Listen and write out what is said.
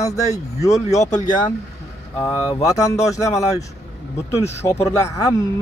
Yo'l yopilgan. Vatandoshlar, mana butun shopirlar hamma.